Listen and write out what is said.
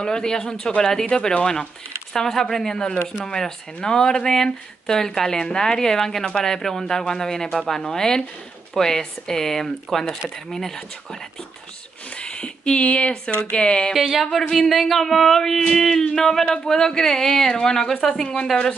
Los días un chocolatito, pero bueno, estamos aprendiendo los números en orden, todo el calendario. Iván, que no para de preguntar cuándo viene Papá Noel, pues cuando se terminen los chocolatitos. Y eso, que ya por fin tengo móvil, no me lo puedo creer. Bueno, ha costado 50 euros.